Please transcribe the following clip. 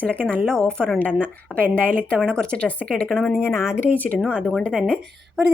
നല്ല ഓഫർ ഉണ്ടെന്ന്. അപ്പോൾ എന്തായാലും ഇത്തവണ കുറച്ച് ഡ്രസ്സൊക്കെ എടുക്കണമെന്ന് ഞാൻ ആഗ്രഹിച്ചിരുന്നു. അതുകൊണ്ട് തന്നെ ഒരു